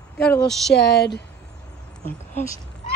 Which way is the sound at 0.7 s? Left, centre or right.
Left.